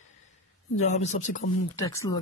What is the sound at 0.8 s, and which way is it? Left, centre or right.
Speech, centre.